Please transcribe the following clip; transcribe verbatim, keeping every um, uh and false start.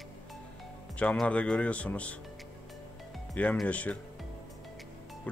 Camlarda görüyorsunuz. Yemyeşil.